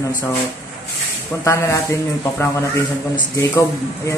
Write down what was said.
So, punta na natin yung paprank ko na pinsan ko na si Jacob. Ayan.